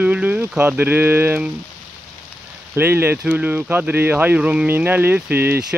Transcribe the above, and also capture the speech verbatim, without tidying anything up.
Kadri. Leyletül Kadri hayrun min elfi.